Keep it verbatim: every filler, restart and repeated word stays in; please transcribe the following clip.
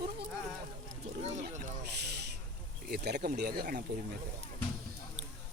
இது திறக்க முடியாது, ஆனால் பொறுமையாக திறக்கும்.